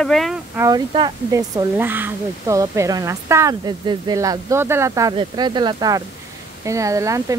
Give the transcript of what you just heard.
Ven ahorita desolado y todo, pero en las tardes, desde las 2 de la tarde, 3 de la tarde en adelante,